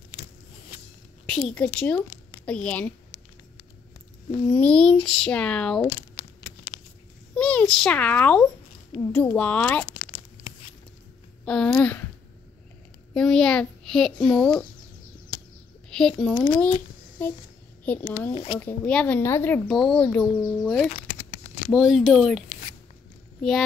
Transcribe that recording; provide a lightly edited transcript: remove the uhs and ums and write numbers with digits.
Pikachu again. Mienshao. Mienshao. Duat. Then we have Hitmonlee. Hitmonlee. Okay, we have another Boldore. Boldore. We have